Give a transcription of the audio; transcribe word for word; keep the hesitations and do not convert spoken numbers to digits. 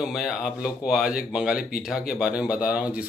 मैं आप लोग को आज एक बंगाली पीठा के बारे में बता रहा हूँ, जिस।